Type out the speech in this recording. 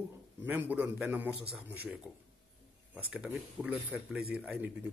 Même bu doon benn morceau sax ma joué ko, parce que tamit pour leur faire plaisir ay nit duñu.